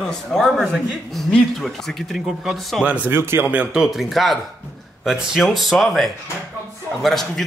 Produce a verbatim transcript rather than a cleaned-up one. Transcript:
Transformers aqui? Nitro aqui. Isso aqui trincou por causa do som. Mano, você viu que aumentou o trincado? Antes tinha um só, velho. Agora acho que o vidro